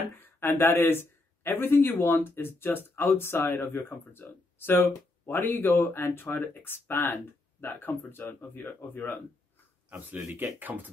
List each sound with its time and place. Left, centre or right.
0.1 s speech: left
9.8 s speech: right